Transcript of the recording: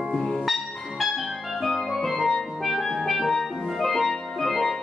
(no speech)